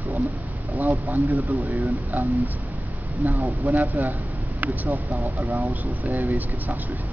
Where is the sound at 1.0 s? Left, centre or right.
Right.